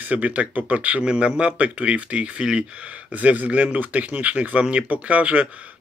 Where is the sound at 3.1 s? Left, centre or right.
Right.